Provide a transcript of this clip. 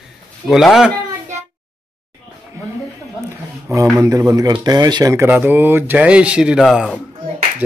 गोला, हाँ मंदिर बंद करते हैं, शयन करा दो। जय श्री राम।